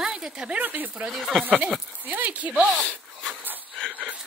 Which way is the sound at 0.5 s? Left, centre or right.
Right.